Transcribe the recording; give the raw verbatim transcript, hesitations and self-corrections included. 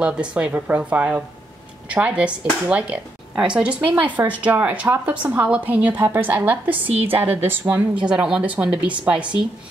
Love this flavor profile. Try this if you like it. All right, so I just made my first jar. I chopped up some jalapeno peppers. I left the seeds out of this one because I don't want this one to be spicy.